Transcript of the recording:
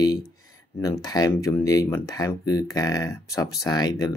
នឹងថែមជំនាញបន្ថែមគឺការផ្សព្វផ្សាយទៅ។